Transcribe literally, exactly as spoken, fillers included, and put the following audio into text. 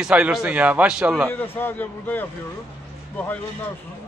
Sayılırsın ya maşallah. Ünye'de sadece burada yapıyoruz. Bu hayvanlar olsun.